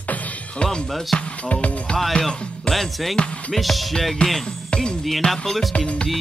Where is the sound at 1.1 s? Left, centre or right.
Left.